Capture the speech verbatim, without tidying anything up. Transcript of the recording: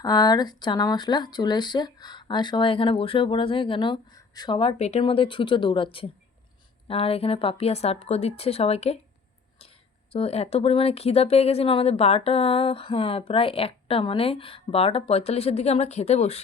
আর চানা মশলা চলে এসছে। আর সবাই এখানে বসেও পড়েছে, কেন সবার পেটের মধ্যে ছুঁচো দৌড়াচ্ছে। আর এখানে পাপিয়া সার্ভ করে দিচ্ছে সবাইকে। তো এত পরিমাণে খিদা পেয়ে গেছিলো আমাদের, বারোটা, হ্যাঁ প্রায় একটা, মানে বারোটা পঁয়তাল্লিশের দিকে আমরা খেতে বসি।